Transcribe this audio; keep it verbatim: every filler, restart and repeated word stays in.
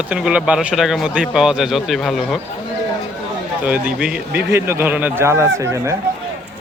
গুলো বারোশো টাকার মধ্যেই পাওয়া যায়, যতই ভালো হোক। তো এদিকে বিভিন্ন ধরনের জাল আছে এখানে।